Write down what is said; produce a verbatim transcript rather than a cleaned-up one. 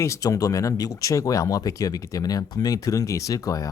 정도면은 미국 최고의 암호화폐 기업이기 때문에 분명히 들은 게 있을 거예요.